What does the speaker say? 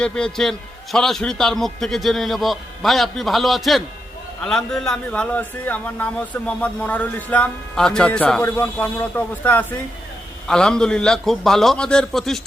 পেয়েছেন, সরাসরি তার মুখ থেকে জেনে নেব। ভাই, আপনি ভালো আছেন? আলহামদুলিল্লাহ, আমি ভালো আছি। আমার নাম হচ্ছে মোহাম্মদ মনারুল ইসলাম। আমি এসে পরিবহন কর্মরত অবস্থায় আছি। আলহামদুলিল্লাহ, খুব ভালো। আমাদের প্রতিষ্ঠান।